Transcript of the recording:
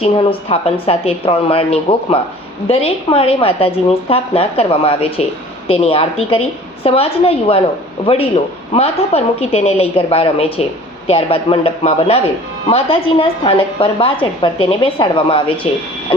ચિહ્નનું સ્થાપન સાથે ત્રણ માળની ગોખમાં દરેક માળે માતાજીની સ્થાપના કરવામાં આવે છે. તેની આરતી કરી સમાજના યુવાનો, વડીલો માથા પર મૂકી તેને લઈ ગરબા રમે છે. ત્યારબાદ મંડપમાં બનાવેલ માતાજીના સ્થાનક પર બાચટ પર તેને બેસાડવામાં આવે છે.